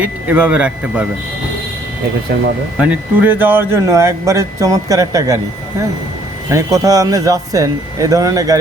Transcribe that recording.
এভাবে রাখতে পারবেন। 21-এর মডেল। মানে ট্যুরে যাওয়ার জন্য একবারে চমৎকার একটা গাড়ি। হ্যাঁ, মানে কোথাও আপনি যাচ্ছেন, এ ধরনের গাড়ি।